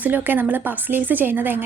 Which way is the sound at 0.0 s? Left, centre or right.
Right.